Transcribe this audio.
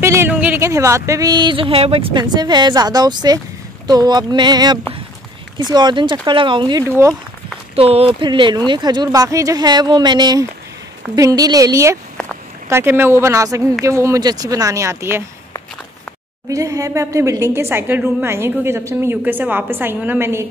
पे ले लूँगी, लेकिन हिवात पे भी जो है वो एक्सपेंसिव है ज़्यादा उससे, तो अब मैं अब किसी और दिन चक्कर लगाऊंगी डुओ, तो फिर ले लूँगी खजूर। बाकी जो है वो मैंने भिंडी ले ली है ताकि मैं वो बना सकूँ, क्योंकि वो मुझे अच्छी बनानी आती है। अभी जो है मैं अपने बिल्डिंग के साइकिल रूम में आई हूँ, क्योंकि जब से मैं यूके से वापस आई हूँ ना, मैंने एक